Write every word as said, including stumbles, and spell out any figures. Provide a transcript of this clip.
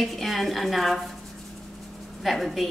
In enough that would be.